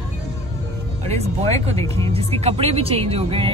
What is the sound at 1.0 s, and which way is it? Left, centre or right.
Speech, right.